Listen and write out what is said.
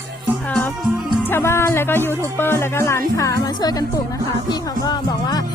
ชาวบ้านแล้วก็ยูทูบเบอร์แล้วก็ร้านค้ามาช่วยกันปลูกนะคะ พี่เขาก็บอกว่า